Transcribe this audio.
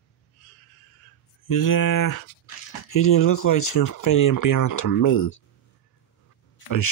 Yeah, he didn't look like Infinity and Beyond to me.